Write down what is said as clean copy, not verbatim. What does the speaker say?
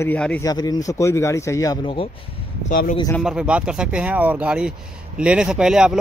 फिर यारिस या फिर इनमें से कोई भी गाड़ी चाहिए आप लोगों को, तो आप लोग इस नंबर पर बात कर सकते हैं। और गाड़ी लेने से पहले आप लोग।